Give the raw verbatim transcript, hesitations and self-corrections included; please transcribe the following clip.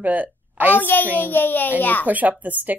ice Oh, yeah, yeah, yeah, yeah, cream, and you yeah. push up the stick.